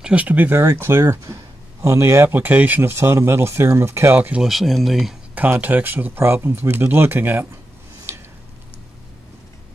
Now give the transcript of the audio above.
Just to be very clear on the application of fundamental theorem of calculus in the context of the problems we've been looking at.